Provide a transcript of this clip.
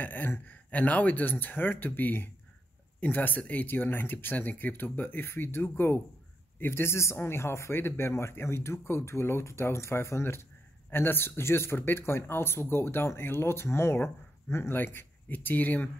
And now it doesn't hurt to be invested 80 or 90% in crypto. But if we do go, if this is only halfway the bear market and we do go to a low 2,500, and that's just for Bitcoin, alts will go down a lot more, like Ethereum.